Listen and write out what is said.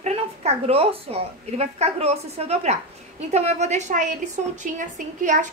Pra não ficar grosso, ó, ele vai ficar grosso se eu dobrar. Então, eu vou deixar ele soltinho assim, que acho